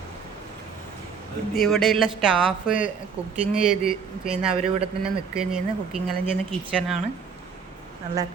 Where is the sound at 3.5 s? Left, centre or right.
Centre.